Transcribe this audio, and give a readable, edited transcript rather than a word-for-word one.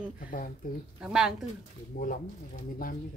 Tháng 3 tháng 4. Tháng 3 tháng 4. Để mùa nóng vào miền Nam.